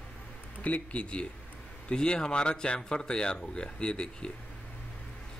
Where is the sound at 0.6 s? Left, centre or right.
Left.